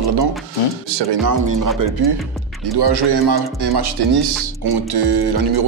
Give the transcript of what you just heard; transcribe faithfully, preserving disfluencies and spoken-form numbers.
Là-dedans. Serena, mais il ne me rappelle plus. Il doit jouer un, ma- un match tennis contre euh, la numéro.